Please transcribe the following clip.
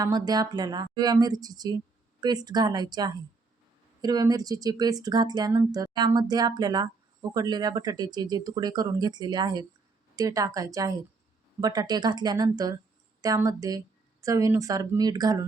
त्यामध्ये आपल्याला हिरव्या मिरचीची पेस्ट घालायची आहे. हिरव्या मिरचीची पेस्ट घातल्यानंतर त्यामध्ये आपल्याला उकडलेल्या बटाट्याचे जे तुकडे करून घेतलेले आहेत ते टाकायचे आहेत. बटाटे घातल्यानंतर त्यामध्ये चवीनुसार मीठ घालून.